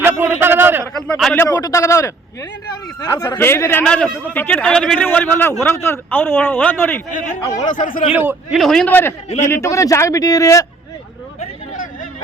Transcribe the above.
ಅಲ್ಲೇ ಫೋಟೋ ತೆಗದವ್ರಿ, ಅಲ್ಲೇ ಫೋಟೋ ತೆಗದವ್ರಿ. ಹೇಳಿದ್ರಿ ಅನ್ನಾರು ಟಿಕೆಟ್ ತೆಗೆದು ಬಿಡ್ರಿ, ಹೋಗಿ ಬಲ್ಲ ಹೊರಗೆ ಅವ್ರು ಹೊರಗ್ ನೋಡಿ. ಇಲ್ಲಿ ಇಲ್ಲಿ ಹಿಂದ್ ಬರ್ರಿ, ಇಲ್ಲಿ ಇಟ್ಟುಕೊಂಡ್ರೆ ಜಾಗ ಬಿಟ್ಟಿರಿ.